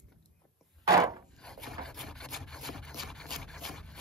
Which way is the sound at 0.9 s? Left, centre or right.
Centre.